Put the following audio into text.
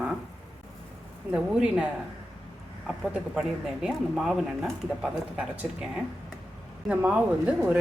இந்த ஊறின அப்பத்துக்கு பண்ணியிருந்தேன் இல்லையா, அந்த மாவு நல்லா இந்த பதத்துக்கு அரைச்சிருக்கேன். இந்த மாவு வந்து ஒரு